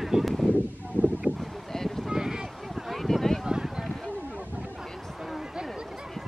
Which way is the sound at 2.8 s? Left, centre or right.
Centre.